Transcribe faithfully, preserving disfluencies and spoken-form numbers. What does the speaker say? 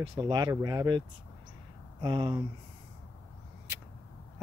A lot of rabbits. Um,